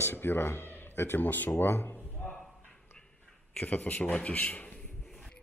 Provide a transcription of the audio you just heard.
Πήρα έτοιμα σοβά και θα το σοβατίσω.